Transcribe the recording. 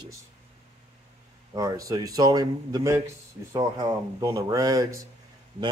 All right, so you saw me the mix. You saw how I'm doing the rags.